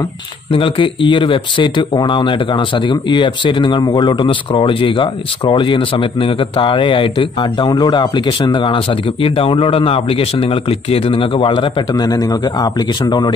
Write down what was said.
നിങ്ങൾക്ക് ഈ ഒരു വെബ്സൈറ്റ് ഓൺ ആവുന്നതായിട്ട് കാണാൻ സാധിക്കും. ഈ വെബ്സൈറ്റ് നിങ്ങൾ മുകളിലോട്ടൊന്ന് സ്ക്രോൾ ചെയ്യുക. സ്ക്രോൾ ചെയ്യുന്ന സമയത്ത് നിങ്ങൾക്ക് താഴെയായിട്ട് ഡൗൺലോഡ് ആപ്ലിക്കേഷൻ എന്ന് കാണാൻ സാധിക്കും. ഈ ഡൗൺലോഡ് എന്ന ആപ്ലിക്കേഷൻ നിങ്ങൾ ക്ലിക്ക് ചെയ്ത് നിങ്ങൾക്ക് വളരെ പെട്ടെന്ന് തന്നെ നിങ്ങൾക്ക് ആപ്ലിക്കേഷൻ ഡൗൺലോഡ്.